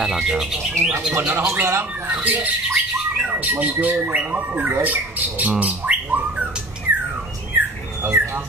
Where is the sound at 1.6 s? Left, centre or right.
Right.